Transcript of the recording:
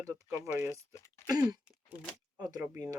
Dodatkowo jest odrobina.